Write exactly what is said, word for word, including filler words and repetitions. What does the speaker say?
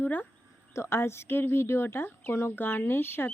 বন্ধুরা, তো আজকের ভিডিওটা কোনো গানের সাথে।